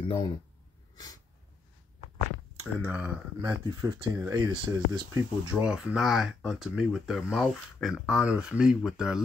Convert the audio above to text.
Known him. In Matthew 15:8, it says, "This people draweth nigh unto me with their mouth and honoreth me with their